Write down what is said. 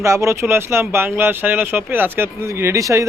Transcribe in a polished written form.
আমরা আবারও চলে আসলাম বাংলার শাড়িওয়ালা শপে। আজকে আপনাদের রেডি শাড়ি।